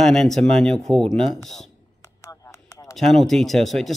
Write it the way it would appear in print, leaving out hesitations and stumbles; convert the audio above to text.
Can enter manual coordinates. Channel details. So it just